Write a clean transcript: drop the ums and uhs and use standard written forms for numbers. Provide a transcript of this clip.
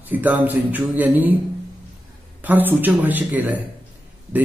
सीताराम सेंचू यांनी फार सूचक भाष्य केलं आहे.